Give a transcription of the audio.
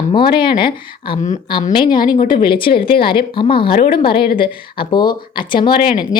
അമ്മ പറയാണ്, അമ്മയെ ഞാനിങ്ങോട്ട് വിളിച്ചു വരുത്തിയ കാര്യം അമ്മ ആരോടും പറയരുത്. അപ്പോൾ അച്ഛമ്മ പറയാണ്,